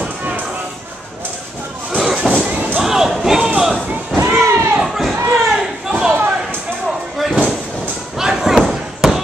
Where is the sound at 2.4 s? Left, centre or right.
Right.